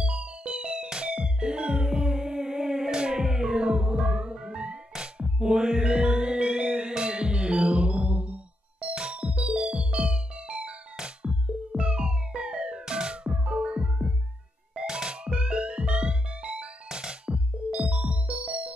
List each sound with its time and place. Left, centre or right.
0.0 s music: right